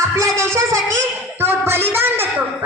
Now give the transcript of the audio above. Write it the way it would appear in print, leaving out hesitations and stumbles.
आपल्या देशासाठी तो बलिदान देतो.